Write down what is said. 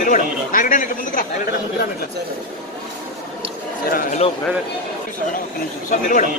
Hello brother.